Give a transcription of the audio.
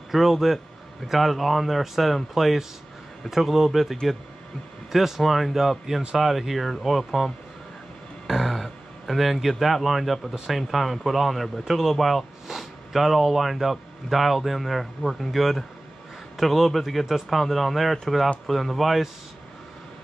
Drilled it, I got it on there, set in place. It took a little bit to get this lined up inside of here, the oil pump, and then get that lined up at the same time and put on there. But it took a little while, got it all lined up, dialed in there, working good. Took a little bit to get this pounded on there, took it off, put it in the vise.